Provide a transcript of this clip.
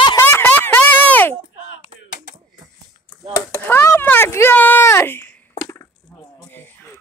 Oh my god!